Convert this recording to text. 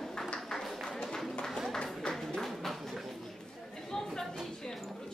Диплом с отличием.